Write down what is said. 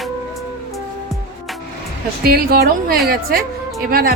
তেল গরম হয়ে গেছে, এবার।